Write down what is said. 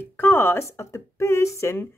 Because of the person.